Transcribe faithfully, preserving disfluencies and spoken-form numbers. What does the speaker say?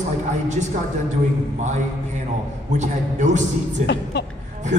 Like, I just got done doing my panel, which had no seats in it.